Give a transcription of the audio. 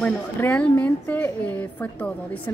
Bueno, realmente fue todo. Dice,